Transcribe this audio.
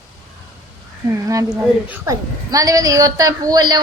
മതി മതി മതി മതി. ഒത്ത പൂവെല്ലാം.